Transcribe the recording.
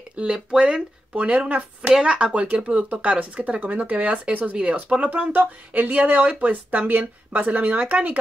Le pueden poner una friega a cualquier producto caro, así es que te recomiendo que veas esos videos. Por lo pronto, el día de hoy pues también va a ser la misma mecánica.